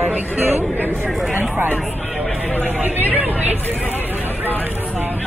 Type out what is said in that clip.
Barbecue and fries.